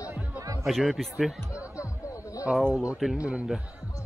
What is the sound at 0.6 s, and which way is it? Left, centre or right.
Speech, centre.